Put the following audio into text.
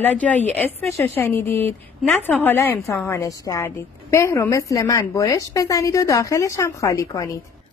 جایی اسمشو شنیدید نه تا حالا امتحانش کردید. به رو مثل من برش بزنید و داخلش هم خالی کنید.